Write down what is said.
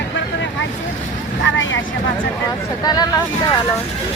একবার করে খাইছে তারাই আসে বাচ্চাদের। আচ্ছা, তাহলে আলহামদুলিল্লাহ ভালো।